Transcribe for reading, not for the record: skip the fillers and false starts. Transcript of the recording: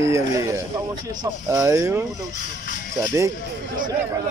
100 100. أيوه صديق.